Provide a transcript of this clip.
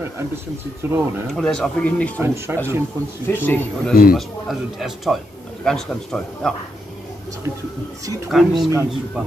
Ein bisschen Zitrone. Und er ist auch wirklich nicht so Ein Scheibchen von Zitrone. Fischig oder sowas. Also er ist toll. Ganz, ganz toll. Ja. Ganz, ganz super.